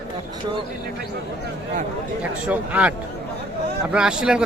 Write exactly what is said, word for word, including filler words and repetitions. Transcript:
একশো একশো আট। আপনারা আসছিলেন?